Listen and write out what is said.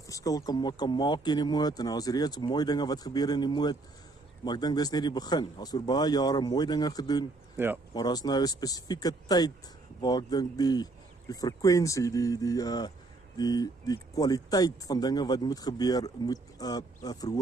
Verskil kan maak in die Moot en daar is reeds mooi dinge wat gebeur in die Moot. Maar ek dink dis net die begin. Daar's oor baie jare mooi dinge gedoen. Maar daar's nou 'n spesifieke tyd waar ek dink die frekwensie, die kwaliteit van dinge wat moet gebeur, moet verhoog.